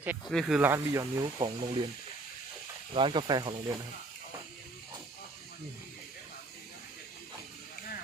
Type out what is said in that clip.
นี่คือร้าน Beyond Milk ของโรงเรียน ร้านกาแฟของโรงเรียนนะครับ